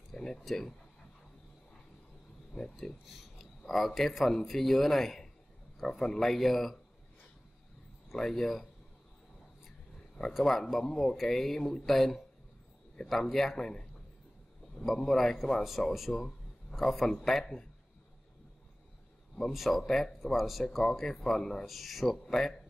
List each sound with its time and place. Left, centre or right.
0.1 s speech: centre
2.7 s speech: centre
8.2 s speech: centre
9.7 s a sound: centre
10.3 s speech: centre
15.0 s speech: centre
16.1 s speech: centre
19.5 s speech: centre
20.6 s speech: centre
21.6 s speech: centre